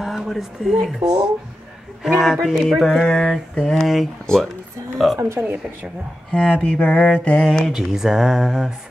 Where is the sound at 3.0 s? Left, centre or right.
Centre.